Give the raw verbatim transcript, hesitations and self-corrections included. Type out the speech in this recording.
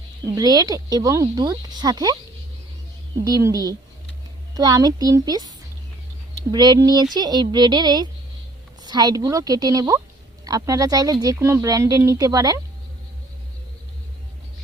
Bread এবং দুধ সাথে ডিম দিয়ে। তো আমি তিন পিস ব্রেড নিয়েছি। এই ব্রেডের এই সাইডগুলো কেটে নেব। আপনারা চাইলে যে কোনো ব্র্যান্ডের নিতে পারেন।